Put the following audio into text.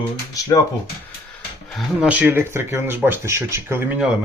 Шляпу. Наші електрики, вони ж, бачите, що коли міняли.